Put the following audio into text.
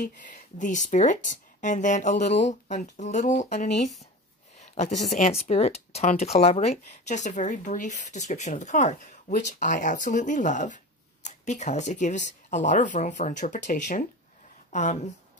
The spirit, and then a little underneath, like this is Ant Spirit, time to collaborate. Just a very brief description of the card, which I absolutely love because it gives a lot of room for interpretation.